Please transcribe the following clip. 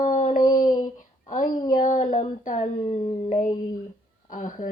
அஞ்ஞானம் தன்னை.